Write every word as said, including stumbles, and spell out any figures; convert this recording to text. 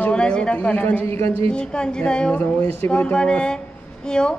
同じだからね。いい感じ、いい感じ。いい感じだよ。皆さん応援してくれてます。頑張れ。いいよ。